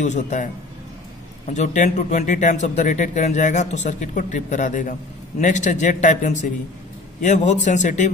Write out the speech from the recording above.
Use होता है, जो 10 to 20 times of the rated current जाएगा तो सर्किट को ट्रिप करा देगा। नेक्स्ट है Z type MCB। यह बहुत सेंसिटिव।